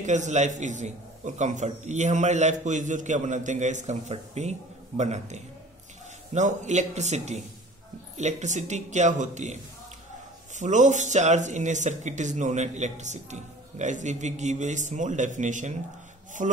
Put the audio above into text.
Life easy और comfort. ये हमारी लाइफ को इजी और क्या बनाते हैं गाइस, कंफर्ट भी बनाते हैं। Now electricity, electricity क्या होती है? Flow of charge in a circuit is known as electricity. Guys, if we give a small definition, flow